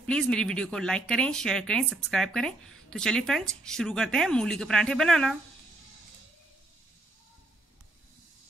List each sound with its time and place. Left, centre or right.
0.0 s speech: centre